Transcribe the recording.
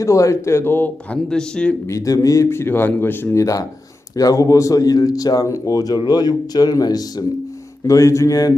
기도할 때도 반드시 믿음이 필요한 것입니다. 야고보서 1장 5절로 6절 말씀. 너희 중에